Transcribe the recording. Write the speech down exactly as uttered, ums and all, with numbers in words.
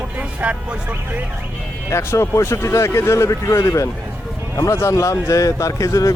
ষাট পঁয়ষট্টি। একশো পঁয়ষট্টি টাকা কেজি হলে বিক্রি করে দিবেন। আমরা জানলাম যে তার খেজুরের।